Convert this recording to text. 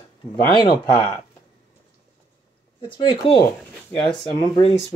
Vinyl Pop. It's very cool. Yes, I'm a Britney Spears.